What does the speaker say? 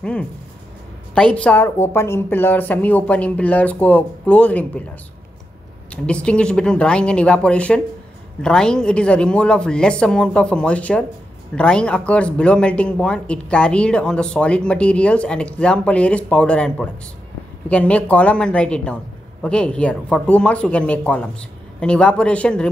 Types are open impeller, semi-open impellers, closed impellers. Distinguish between drying and evaporation. Drying, it is a removal of less amount of moisture. Drying occurs below melting point. It carried on the solid materials, and example here is powder and products. You can make column and write it down. Okay, here for 2 marks you can make columns. And evaporation,